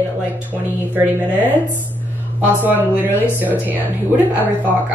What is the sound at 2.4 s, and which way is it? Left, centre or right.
Speech, right.